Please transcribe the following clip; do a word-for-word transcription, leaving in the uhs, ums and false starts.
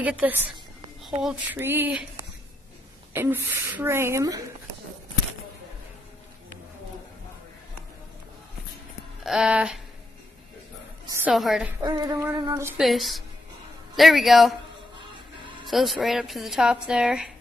Get this whole tree in frame. Uh, so hard. Alright, I'm running out of space. There we go. So it's right up to the top there.